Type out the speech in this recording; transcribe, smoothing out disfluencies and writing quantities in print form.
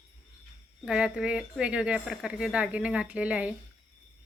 गळ्यात वेगवेगळ्या प्रकारचे दागिने घातलेले आहे.